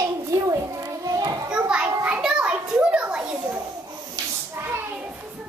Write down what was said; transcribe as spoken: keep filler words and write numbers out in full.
I'm doing. No, I, I know, I do know what you're doing.